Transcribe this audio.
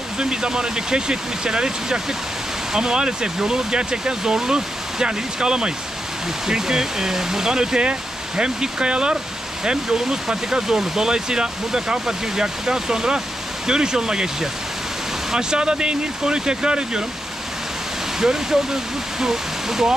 Uzun bir zaman önce keşfettiğimiz şelale çıkacaktık. Ama maalesef yolumuz gerçekten zorlu. Yani risk alamayız. Çünkü buradan öteye hem dik kayalar hem yolumuz patika zorlu. Dolayısıyla burada kamp ateşimizi yaktıktan sonra dönüş yoluna geçeceğiz. Aşağıda değindiğimiz konuyu tekrar ediyorum. Görmüş olduğunuz bu su, bu doğal